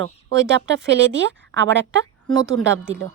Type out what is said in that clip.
ওই ডাবটা ফেলে দিয়ে আবার একটা নতুন ডাব দিল।